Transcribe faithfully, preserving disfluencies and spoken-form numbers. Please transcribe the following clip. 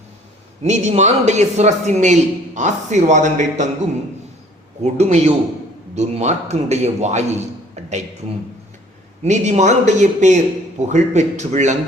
நீதிமானுடைய சிரசின் மேல் ஆசீர்வாதங்கள் தங்கும், கொடுமையோ துன்மார்க்கனுடைய வாயை அடைக்கும். நீதிமானுடைய பேர் புகழ் பெற்று விளங்கும்.